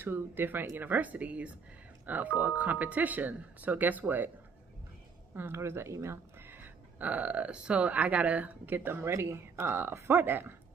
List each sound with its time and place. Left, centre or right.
0.0 s speech: right
5.3 s speech: right